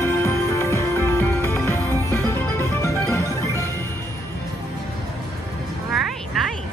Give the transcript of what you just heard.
All right, nice.